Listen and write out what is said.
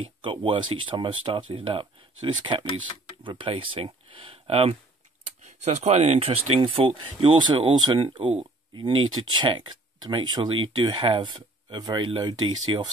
Got worse each time I've started it up. So this cap needs replacing. So that's quite an interesting fault. You also you need to check to make sure that you do have a very low DC.